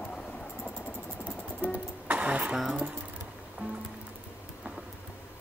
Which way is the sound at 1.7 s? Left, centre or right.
Right.